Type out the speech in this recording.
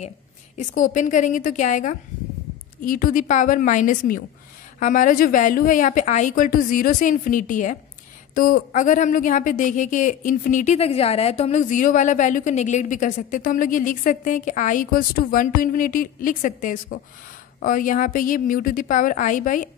इसको ओपन करेंगे तो क्या आएगा, e to the power minus mu। हमारा जो वैल्यू है यहाँ पे I equal to 0 से इन्फिनिटी है, तो अगर हम लोग यहाँ पे देखें कि इन्फिनिटी तक जा रहा है तो हम लोग ज़ीरो वाला वैल्यू को निगलेक्ट भी कर सकते हैं। तो हम लोग ये लिख सकते हैं कि I equals to 1 to infinity लिख सकते हैं इसको, और यहाँ पे ये mu to the power I by।